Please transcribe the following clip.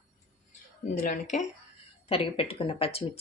ఇందులోనికి తరిగి పెట్టుకున్న పచ్చిమిర్చి.